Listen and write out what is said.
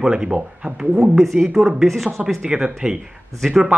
লাগিব। বহুত বেছি, এইটো আৰু বেছি চফিষ্টিকেটেড সেই যিটোৰ।